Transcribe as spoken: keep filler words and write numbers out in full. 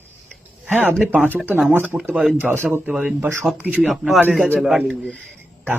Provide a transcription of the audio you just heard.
হ্যাঁ, আপনি পাঁচ ওয়াক্ত নামাজ পড়তে পারেন, জলসা করতে পারেন বা সব কিছুই আপনার ঠিক আছে, but.